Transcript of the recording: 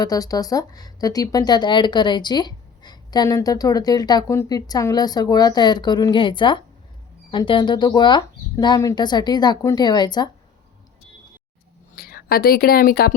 असतो असं, तर ती पण त्यात ॲड करायची. त्यानंतर थोडं तेल टाकून पीठ चांगलं असं गोळा तयार करून घ्यायचा आणि त्यानंतर तो गोळा 10 मिनटासाठी झाकून ठेवायचा. आता इकडे आम्ही काप.